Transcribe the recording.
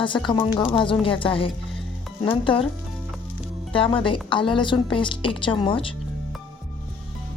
असं खमंग भाजून घ्यायचं आहे. नंतर त्यामध्ये आलं लसूण पेस्ट 1 चम्मच.